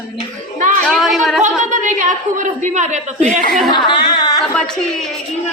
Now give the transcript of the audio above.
ના, એક વખત ખોલતો હતો ને કે આખું વર્ષ બીમાર રહેતો હતો. તો પછી.